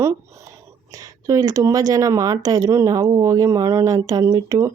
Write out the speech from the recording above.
So ಇಲ್ಲಿ ತುಂಬ ಜನ ಮಾಡ್ತಾಯಿದ್ರು, ನಾವು ಹೋಗಿ ಮಾಡೋಣ ಅಂತ ಅಂದ್ಬಿಟ್ಟು.